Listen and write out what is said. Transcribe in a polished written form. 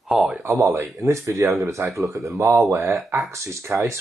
Hi, I'm Ollie. In this video I'm going to take a look at the Marware Axis case